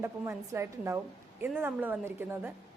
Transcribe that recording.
കണ്ടപ്പോൾ മനസ്സിലായിട്ടുണ്ടാവും ഇന്ന് നമ്മൾ വന്നിരിക്കുന്നത്.